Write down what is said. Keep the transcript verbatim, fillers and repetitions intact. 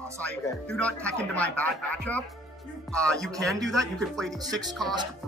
I do not tech into my bad matchup. Uh, you can do that. You can play the six cost.